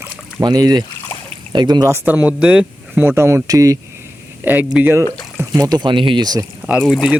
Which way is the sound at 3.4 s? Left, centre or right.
Right.